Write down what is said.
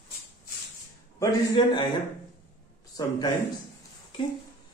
But student, I have sometimes, okay.